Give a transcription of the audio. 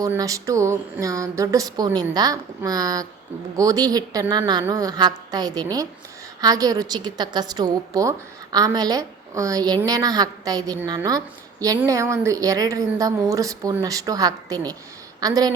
ಸ್ಪೂನಷ್ಟು ದೊಡ್ಡ ಸ್ಪೂನಿಂದ ಗೋಧಿ ಹಿಟ್ಟನ್ನು ನಾನು ಹಾಕ್ತಾಯಿದ್ದೀನಿ. ಹಾಗೆ ರುಚಿಗೆ ತಕ್ಕಷ್ಟು ಉಪ್ಪು, ಆಮೇಲೆ ಎಣ್ಣೆನ ಹಾಕ್ತಾಯಿದ್ದೀನಿ ನಾನು. ಎಣ್ಣೆ ಒಂದು 2ರಿಂದ 3 ಸ್ಪೂನ್ನಷ್ಟು ಹಾಕ್ತೀನಿ. ಅಂದರೆ.